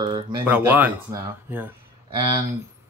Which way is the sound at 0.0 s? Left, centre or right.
Centre.